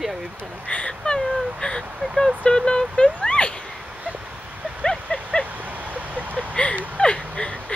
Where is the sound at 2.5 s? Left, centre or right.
Centre.